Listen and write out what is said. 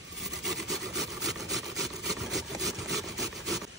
(no speech)